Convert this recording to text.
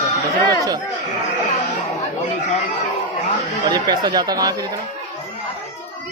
10 रुपये। अच्छा, और ये पैसा जाता कहाँ है फिर इतना?